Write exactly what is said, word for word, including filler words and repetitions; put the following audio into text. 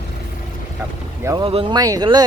ครับ เดี๋ยวมาเบิ่งไม้กันเลย